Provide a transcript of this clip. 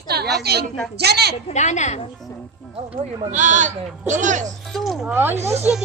Okay, Janet. Dana. Dolores. Oh, you know she.